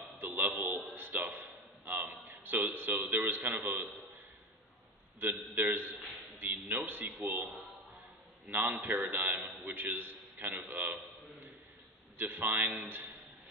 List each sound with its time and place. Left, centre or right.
0.4 s a man's voice: right
5.2 s a man's voice: right
6.7 s a man's voice: right
7.0 s a man's voice: right
8.5 s a man's voice: right
12.2 s a man's voice: right